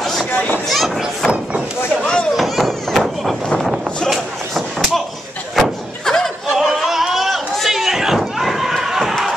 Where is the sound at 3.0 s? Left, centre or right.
Centre.